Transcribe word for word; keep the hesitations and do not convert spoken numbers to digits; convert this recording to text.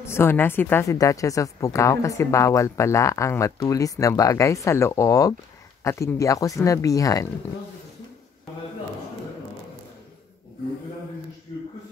So, nasita si Duchess of Bucao kasi bawal pala ang matulis na bagay sa loob at hindi ako sinabihan.